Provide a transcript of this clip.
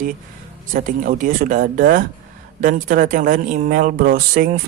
Setting audio sudah ada. Dan kita lihat yang lain, email, browsing.